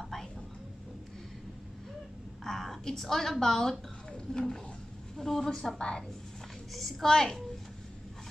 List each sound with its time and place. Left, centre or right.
0.0 s a sound: centre
2.4 s a woman's voice: centre
4.1 s a sound: centre
5.1 s a woman's voice: centre
5.8 s a woman's voice: centre
6.7 s a woman's voice: centre